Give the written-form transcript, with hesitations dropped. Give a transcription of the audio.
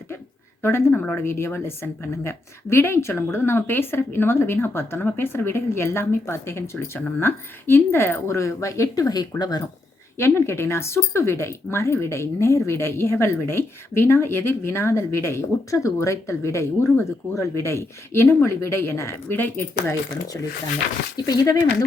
தொடர்ந்து நம்மளோட வீடியோவை லிசன் பண்ணுங்கள். விடைன்னு சொல்லும்பொழுது நம்ம பேசுகிற முதல்ல வினா பார்த்தோம். நம்ம பேசுகிற விடைகள் எல்லாமே பார்த்தீங்கன்னு சொல்லி சொன்னோம்னா இந்த ஒரு 8 வகைக்குள்ளே வரும். என்னன்னு கேட்டிங்கன்னா சுட்டு விடை, மறைவிடை, நேர்விடை, ஏவல் விடை, வினா எதிர் வினாதல் விடை, உற்றது உரைத்தல் விடை, உருவது கூறல் விடை, இனமொழி விடை என விடை 8 வகைப்படும் சொல்லியிருக்காங்க. இப்போ இதவே வந்து